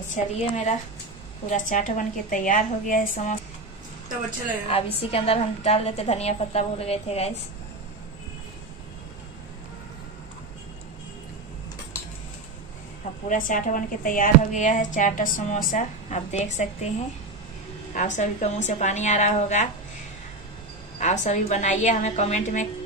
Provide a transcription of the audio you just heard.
चलिए मेरा पूरा चाट बन के तैयार हो गया है समोसा। तब अच्छा लगेगा। अब इसी के अंदर हम डाल देते धनिया पत्ता, भूल गए थे गाइस। अब पूरा चाट बन के तैयार हो गया है चाट और समोसा, आप देख सकते हैं। आप सभी को मुंह से पानी आ रहा होगा। आप सभी बनाइए, हमें कमेंट में।